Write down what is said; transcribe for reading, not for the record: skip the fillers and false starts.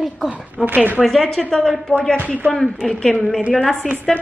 Rico. Ok, pues ya eché todo el pollo aquí con el que me dio la sister.